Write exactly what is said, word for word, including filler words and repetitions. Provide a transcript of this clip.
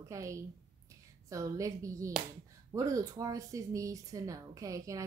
Okay? So let's begin. What do the Tauruses need to know? Okay, can I